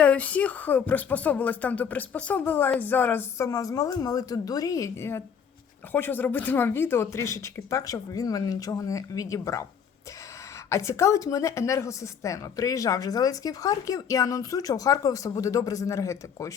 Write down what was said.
Всіх приспособилась там, де приспособилась. Зараз сама з малим, малий тут дуріє. Я хочу зробити вам відео трішечки так, щоб він мене нічого не відібрав. А цікавить мене енергосистема. Приїжджав вже Зеленський в Харків і анонсує, що в Харкові все буде добре з енергетикою.